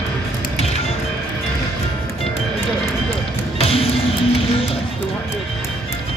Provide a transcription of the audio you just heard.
That's 200.